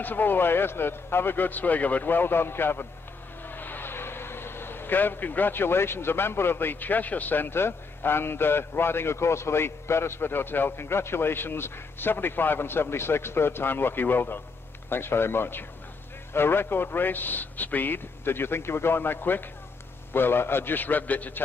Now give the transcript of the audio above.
Sensible way, isn't it? Have a good swig of it. Well done, Kevin. Kev, congratulations, a member of the Cheshire Centre and riding, of course, for the Beresford Hotel. Congratulations, 75 and 76, third time lucky. Well done. Thanks very much. A record race speed. Did you think you were going that quick? Well, I just revved it to